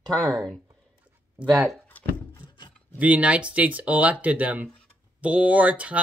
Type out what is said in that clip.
Turn that the United States elected them 4 times.